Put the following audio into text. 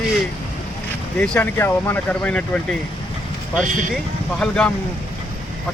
దేశానికి అవమానకరమైనటువంటి పరిస్థితి. పహల్గామ్.